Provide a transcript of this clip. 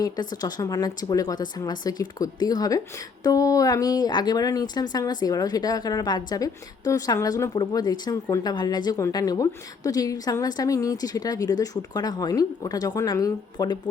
একটা চশমা বানাচ্ছি বলে কথা, সানগ্লাস তো গিফট করতেই হবে। তো আমি আগেরবারও নিয়েছিলাম সানগ্লাস, এবারও সেটা কেন বাদ যাবে। তো সানগ্লাসগুলো পরে পরে দেখছিলাম কোনটা ভালো লাগছে, কোনটা নেবো। তো যেই সানগ্লাসটা আমি নিয়েছি সেটা ভিডিওতে শ্যুট করা হয়নি, ওটা যখন আমি পরে।